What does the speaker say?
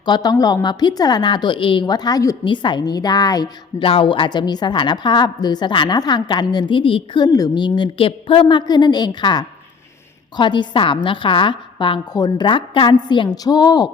ก็ต้องลองมาพิจารณาตัวเองว่าถ้าหยุดนิสัยนี้ได้ เราอาจจะมีสถานภาพหรือสถานะทางการเงินที่ดีขึ้น หรือมีเงินเก็บเพิ่มมากขึ้นนั่นเองค่ะ ข้อที่ 3 นะคะ บางคนรักการเสี่ยงโชค